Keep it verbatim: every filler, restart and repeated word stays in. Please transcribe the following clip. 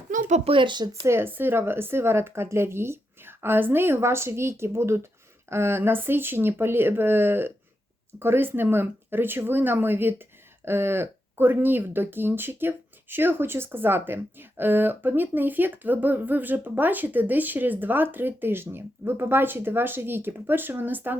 Ну, по-перше, це сиворотка для вій. А з нею ваші війки будуть насичені корисними речовинами від корнів до кінчиків. Що я хочу сказати? Помітний ефект ви, ви вже побачите десь через два-три тижні. Ви побачите ваші війки. По-перше, вони стануть